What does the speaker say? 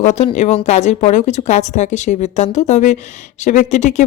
এবং কাজের পরেও কিছু কাজ থাকে সেই বৃত্তান্ত। তবে সে ব্যক্তিটিকে